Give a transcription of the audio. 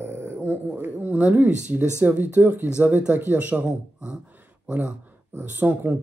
On a lu ici les serviteurs qu'ils avaient acquis à Charan. Hein, voilà, sans compter.